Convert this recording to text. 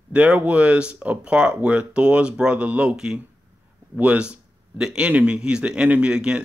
There was a part where Thor's brother Loki was the enemy. He's the enemy against